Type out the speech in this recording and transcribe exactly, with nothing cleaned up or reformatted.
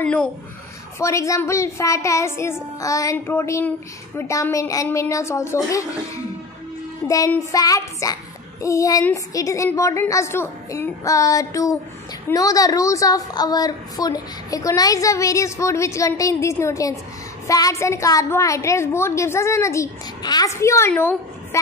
No. For example, fat has is uh, and protein, vitamin and minerals also. Okay. Then fats. Hence, it is important us to uh, to know the rules of our food. Recognize the various food which contain these nutrients. Fats and carbohydrates both gives us energy. As we all know,